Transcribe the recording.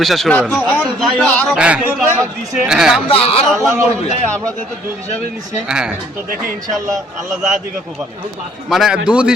বিশ্বাস করবেন? তখন দুধটা আরো কম করবে, দামটা আরো কম করবে। আমরা যেহেতু দুধ হিসাবে নিচ্ছি, তো দেখি ইনশাআল্লাহ আল্লাহ যা দিবে কপালে। মানে দুধ।